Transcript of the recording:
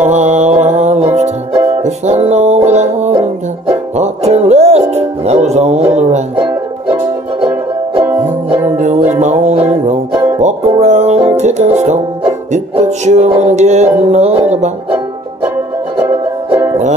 How I lost time, yes, I know without a doubt. I turned left and I was on the right. All I do is moan and groan, walk around, kick a stone, get picture and get another bite.